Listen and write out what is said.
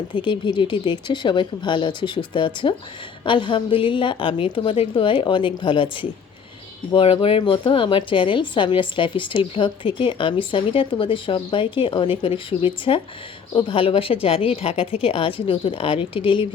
থেকে ভিডিওটি দেখছো সবাই খুব ভালো আছো, সুস্থ আছো। আলহামদুলিল্লাহ, আমিও তোমাদের দোয়ায় অনেক ভালো আছি। বরাবরের মতো আমার চ্যানেল সামিরাস লাইফস্টাইল ভ্লগ থেকে আমি সামিরা তোমাদের সবাইকে অনেক অনেক শুভেচ্ছা ও ভালোবাসা জানিয়ে ঢাকা থেকে আজ নতুন আর একটি ডেলি।